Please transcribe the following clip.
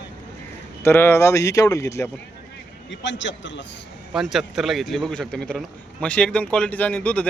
तर दादा, ही केवढ्याला घेतली आपण? ही 75ला. 75ला घेतली. बघू शकता मित्रांनो, म्हशी एकदम क्वालिटीचा आणि दूध.